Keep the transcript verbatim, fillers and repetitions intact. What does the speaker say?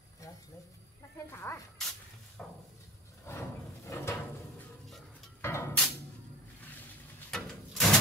Bắt thêm thảo à?